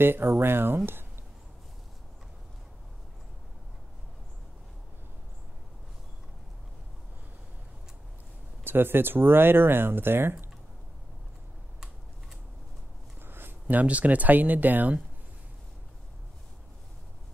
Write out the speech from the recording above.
Fit around. So it fits right around there. Now I'm just going to tighten it down.